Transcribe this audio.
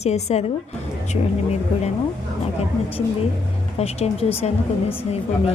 చేశారు. చూడండి మీరు కూడాను. నాకైతే నచ్చింది. ఫస్ట్ టైం చూశాను. కొన్ని కొన్ని.